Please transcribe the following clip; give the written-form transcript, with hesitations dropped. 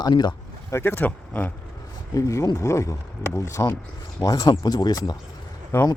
아닙니다. 예, 깨끗해요. 예. 이건 뭐야 이거? 뭐 이상한 뭐 하여간 뭔지 모르겠습니다. 한번.